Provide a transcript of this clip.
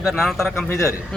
ಬೇರೆ ನಾನಾ ಥರ ಕಂಪ್ನಿ ಇದಾವೆ ರೀ.